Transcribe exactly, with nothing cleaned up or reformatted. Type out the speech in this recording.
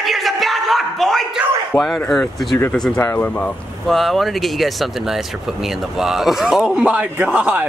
Years of bad luck, boy, do it! Why on earth did you get this entire limo? Well, I wanted to get you guys something nice for putting me in the vlog. Oh my god!